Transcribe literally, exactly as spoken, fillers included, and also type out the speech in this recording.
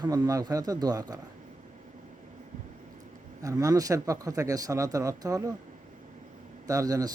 রহমত মাগফিরাতের দোয়া করা। আর মানুষের পক্ষ থেকে সালাতের অর্থ হলো তার জন্য।